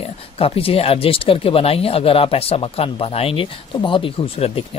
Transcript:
काफ़ी चीज़ें एडजस्ट करके बनाई हैं। अगर आप ऐसा मकान बनाएंगे तो बहुत ही खूबसूरत दिखने।